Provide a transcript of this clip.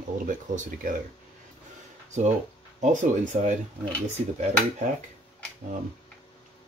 A little bit closer together. So also inside, you'll see the battery pack.